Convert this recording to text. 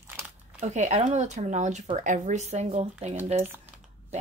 Okay, I don't know the terminology for every single thing in this.